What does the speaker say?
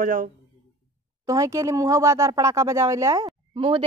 बजाओ। तोहे के लिए मुँह बात और पड़ाका बजावे ले? मुँह।